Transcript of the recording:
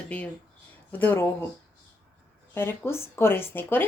Собі в дорогу. Перекус корисний.